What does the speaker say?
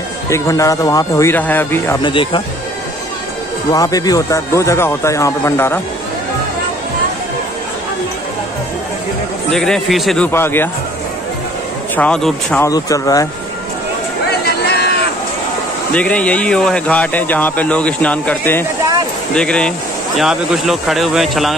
एक भंडारा तो वहाँ पे हो ही रहा है अभी, आपने देखा, वहाँ पे भी होता है, दो जगह होता है यहाँ पे भंडारा। देख रहे हैं फिर से धूप आ गया, छाँव धूप छाँव धूप चल रहा है। देख रहे हैं यही वो है घाट है जहाँ पे लोग स्नान करते हैं। देख रहे हैं यहाँ पे कुछ लोग खड़े हुए हैं छलांग।